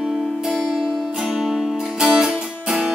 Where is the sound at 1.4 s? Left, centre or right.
Centre.